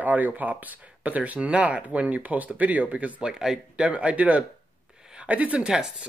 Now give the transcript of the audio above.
Audio pops, but there's not when you post a video, because like I did some tests.